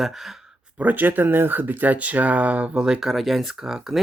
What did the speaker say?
В прочитаних дитяча велика радянська книга.